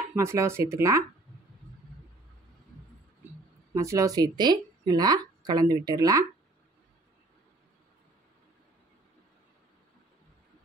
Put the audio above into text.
மசாலாவை சேர்த்துக்கலாம். மசாலாவை சேர்த்து நல்லா கலந்து விட்டுடலாம்.